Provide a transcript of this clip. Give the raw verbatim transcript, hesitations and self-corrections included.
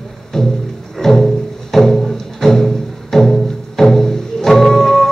(no speech)